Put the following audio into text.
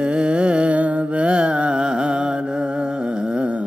በዓለ።